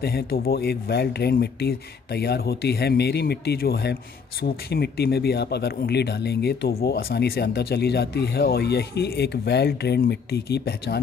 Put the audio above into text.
हैं तो वो एक वेल ड्रेन मिट्टी तैयार होती है। मेरी मिट्टी जो है सूखी मिट्टी में भी आप अगर उंगली डालेंगे तो वो आसानी से अंदर चली जाती है और यही एक वेल ड्रेन मिट्टी की पहचान।